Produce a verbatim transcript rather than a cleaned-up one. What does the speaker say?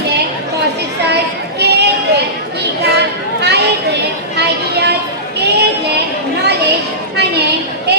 એટલે positive side, કે એટલે ટીકા, આઈ એટલે આઈડિયાઝ, કે એટલે નોલેજ અને.